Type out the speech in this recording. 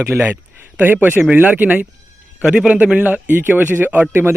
अडकलेले आहेत. तर हे पैसे मिळणार की नाही, कधीपर्यंत मिळणार, eKYCच्या अटीमध्ये.